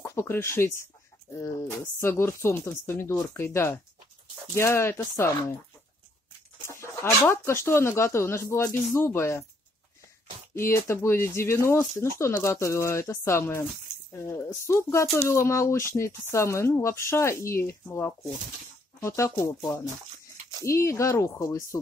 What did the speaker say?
Покрышить с огурцом, там, с помидоркой, да. Я это самое. А бабка, что она готовила? Она же была беззубая. И это были 90-е. Ну, что она готовила? Это самое. Суп готовила молочный, это самое. Ну, лапша и молоко. Вот такого плана. И гороховый суп.